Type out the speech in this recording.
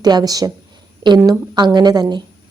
അത്യാവശ്യം. എന്നും അങ്ങനെ തന്നെ.